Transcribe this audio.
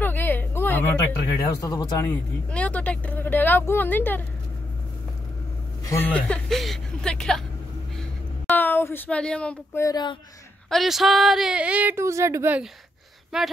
हो गए घुमाए। अपना ट्रैक्टर खड़ा, उसका तो बचानी ही थी। नहीं, वो तो ट्रैक्टर तो खड़ा, आप घुमा नहीं डर। फुल है। देखा ऑफिस वाले मामा पापा रहा। अरे सारे A to Z bag. मैं।